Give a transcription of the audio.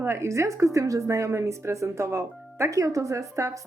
I w związku z tym, że znajomy mi sprezentował taki oto zestaw.